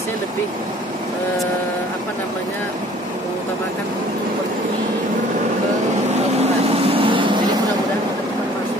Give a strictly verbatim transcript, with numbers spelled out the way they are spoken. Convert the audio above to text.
Saya lebih eh, apa namanya mengutamakan untuk pergi ke Al-Quran. Jadi mudah-mudahan teman-teman masuk.